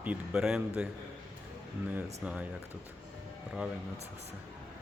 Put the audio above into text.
Підбренди. Не знаю, як тут правильно це все.